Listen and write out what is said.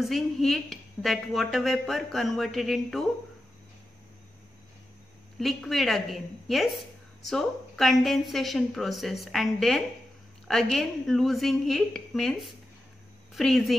Losing heat, that water vapor converted into liquid again. Yes, so condensation process, and then again losing heat means freezing.